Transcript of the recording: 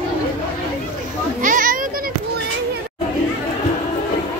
Are we gonna go in here?